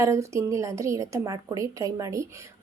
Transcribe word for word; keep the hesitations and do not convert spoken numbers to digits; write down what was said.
ಯಾರಾದರೂ ತಿಂದಿಲ್ಲ ಅಂದರೆ ಈ ರೀತಿ ಮಾಡಿಕೊಡಿ, ಟ್ರೈ ಮಾಡಿ.